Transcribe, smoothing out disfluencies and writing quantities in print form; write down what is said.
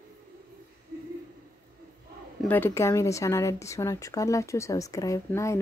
በድጋሚ ለቻናል አዲስ ሆናችሁ ካላችሁ subscribe እና